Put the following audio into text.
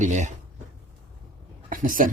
တွေလည်း